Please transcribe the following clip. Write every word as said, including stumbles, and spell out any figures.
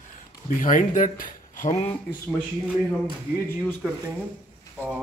Behind that हम इस machine में हम गेज यूज़ करते हैं।